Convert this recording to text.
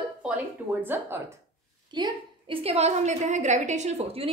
Falling towards the earth. Clear? इसके बाद हम लेते हैं ग्रेविटेशनल फोर्स।